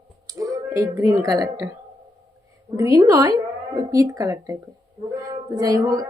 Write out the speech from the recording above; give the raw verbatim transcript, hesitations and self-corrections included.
এই গ্রিন কালারটা, গ্রিন নয়, ওই পিত কালার টাইপের। তো যাই হোক।